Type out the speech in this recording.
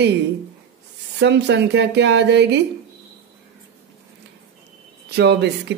सम संख्या क्या आ जाएगी? 24।